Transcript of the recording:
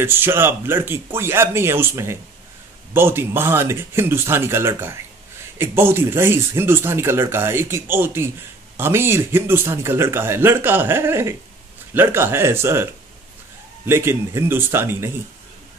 शराब, लड़की, कोई ऐब नहीं है उसमें है। बहुत ही महान हिंदुस्तानी का लड़का है, एक बहुत ही रईस हिंदुस्तानी का लड़का है, एक ही बहुत ही अमीर हिंदुस्तानी का लड़का है, लड़का है, लड़का है सर, लेकिन हिंदुस्तानी नहीं।